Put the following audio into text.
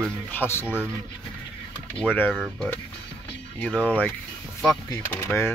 and hustling, whatever, but, you know, like, fuck people, man.